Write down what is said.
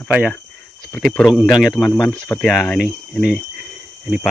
Apa ya? Seperti burung enggang ya teman-teman. Seperti ya ini.